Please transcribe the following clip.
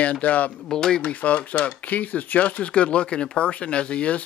And believe me, folks, Keith is just as good looking in person as he is.